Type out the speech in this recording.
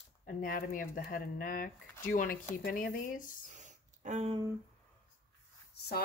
Anatomy of the head and neck. Do you want to keep any of these? Saw.